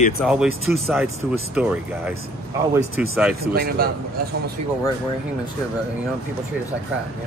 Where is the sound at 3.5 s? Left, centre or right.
Right.